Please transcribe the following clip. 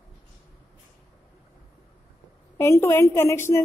End-to-end connection.